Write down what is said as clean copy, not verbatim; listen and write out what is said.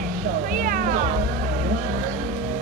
可以啊。